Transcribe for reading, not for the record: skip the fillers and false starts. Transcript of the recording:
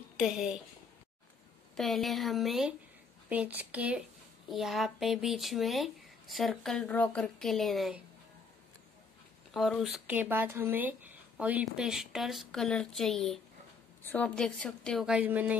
है। पहले हमें पेज के यहाँ पे बीच में सर्कल ड्रॉ करके लेना है और उसके बाद हमें oil pastels colour चाहिए। सो आप देख सकते हो गाइस, मैंने।